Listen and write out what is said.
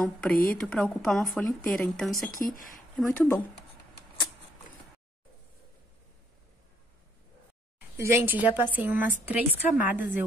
Preto pra ocupar uma folha inteira. Então, isso aqui é muito bom. Gente, já passei umas 3 camadas, eu